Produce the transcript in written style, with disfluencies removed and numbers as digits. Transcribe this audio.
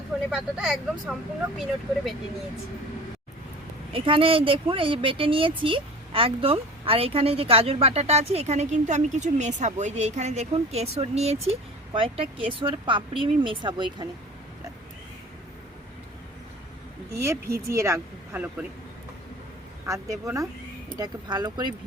ধনে পাতাটা একদম সম্পূর্ণ পিনট করে বেটে নিয়েছি। এখানে দেখুন এই যে বেটে নিয়েছি একদম। আর এখানে যে গাজর বাটাটা আছে, এখানে কিন্তু আমি কিছু মেশাবো। এই যে এখানে দেখুন কেশর নিয়েছি, কয়েকটা কেশর পাপড়ি আমি মেশাবো এখানে দিয়ে ভিজিয়ে রাখবো ভালো করে। আর দেবো না, এটাকে ভালো করে।